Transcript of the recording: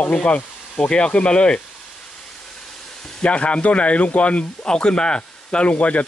ลุงกรโอเคเอาขึ้นมาเลย อยากถามตัวไหนลุงกรเอาขึ้นมา แล้วลุงกรจะ